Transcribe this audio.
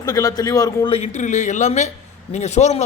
எல்லாம் தெளிவாக இருக்கும். உள்ள இன்டீரியர் எல்லாமே நீங்கள் ஷோரூமில்.